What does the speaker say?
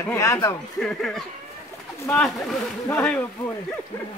Bye, bye, boy.